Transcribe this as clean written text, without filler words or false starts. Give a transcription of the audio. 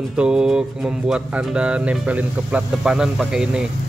Untuk membuat Anda nempelin ke plat depanan pakai ini.